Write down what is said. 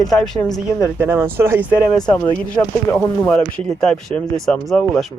Takipçilerimizi gönderdikten hemen sonra Instagram hesabımıza giriş yaptık ve 10 numara bir şekilde takipçilerimiz hesabımıza ulaşmış.